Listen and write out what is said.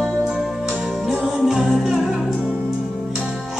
None other.